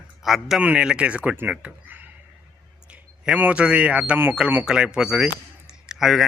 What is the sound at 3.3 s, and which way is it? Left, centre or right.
A man's voice, right.